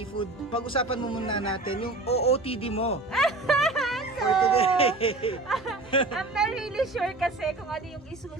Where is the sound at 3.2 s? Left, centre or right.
Centre.